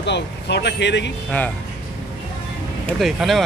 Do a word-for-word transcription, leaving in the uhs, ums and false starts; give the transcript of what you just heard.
দাও খাবারটা খেয়ে দেখি। হ্যাঁ, এই তো এখানেও।